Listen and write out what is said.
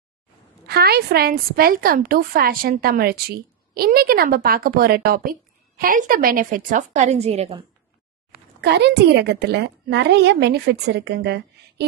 Hi friends, welcome to Fashion Tamizhachi. இன்னைக்கு நம்ம பார்க்க போகிற topic health benefits of கருஞ்சீரகம். கருஞ்சீரகத்தில் நிறைய பெனிஃபிட்ஸ் இருக்குங்க.